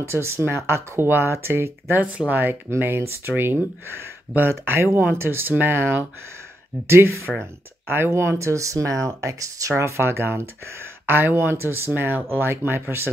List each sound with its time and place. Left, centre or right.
0.0 s speech: right